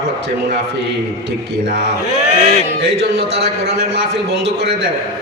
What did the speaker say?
হচ্ছে মুনাফিক, ঠিক কি না? এই জন্য তারা কোরআনের মাহফিল বন্ধ করে দেয়।